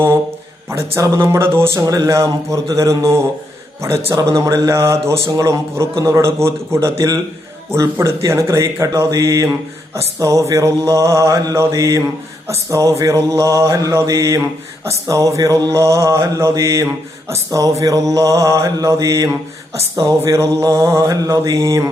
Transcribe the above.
പടച്ചറബ് നമ്മുടെ ദോഷങ്ങളെല്ലാം പുറത്തു തരുന്നു. പടച്ചറബ് നമ്മുടെ എല്ലാ ദോഷങ്ങളും പൊറുക്കുന്നവരുടെ കൂട്ടത്തിൽ ഉൾപ്പെടുത്തി അനുഗ്രഹിക്കട്ടെ. അസ്തഗ്ഫിറുല്ലാഹൽ അദീം, അസ്തഗ്ഫിറുല്ലാഹൽ അദീം, അസ്തഗ്ഫിറുല്ലാഹൽ അദീം, അസ്തഗ്ഫിറുല്ലാഹൽ അദീം, അസ്തഗ്ഫിറുല്ലാഹൽ അദീം.